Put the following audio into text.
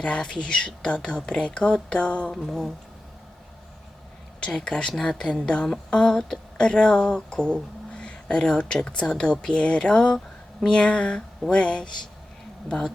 Trafisz do dobrego domu. Czekasz na ten dom od roku. Roczek co dopiero miałeś, bo